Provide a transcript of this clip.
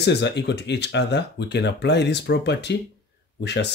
Bases are equal to each other. We can apply this property. We shall